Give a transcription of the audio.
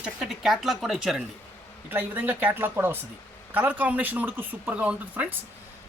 చక్కటి క్యాట్లాగ్ కూడా ఇచ్చారండి. ఇట్లా ఈ విధంగా క్యాట్లాగ్ కూడా వస్తుంది. కలర్ కాంబినేషన్ మటుకు సూపర్గా ఉంటుంది ఫ్రెండ్స్.